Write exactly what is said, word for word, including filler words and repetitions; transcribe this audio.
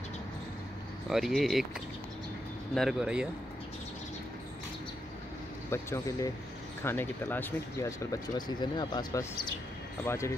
और ये एक नर गौरैया बच्चों के लिए खाने की तलाश में, क्योंकि आजकल बच्चों का सीज़न है। आप आसपास आवाज़ें भी।